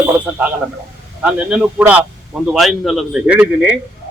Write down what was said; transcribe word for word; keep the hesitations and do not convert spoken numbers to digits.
ಬಳಸಕ್ಕಾಗಲ್ಲ madam. ನಾನು ನಿನ್ನೆನೂ ಕೂಡ ಒಂದು ವಾಹಿನಿಯಲ್ಲಿ ಅದನ್ನ ಹೇಳಿದ್ದೀನಿ.